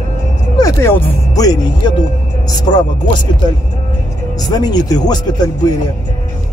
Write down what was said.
Ну, это я вот в Берри еду, справа госпиталь, знаменитый госпиталь Берри.